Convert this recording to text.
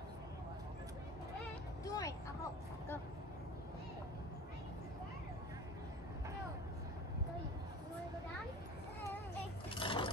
Don't worry, I'll help. Go. No. Go, you want to go down?